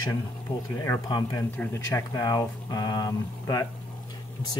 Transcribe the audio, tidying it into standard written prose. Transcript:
Pull through the air pump and through the check valve. But you can see.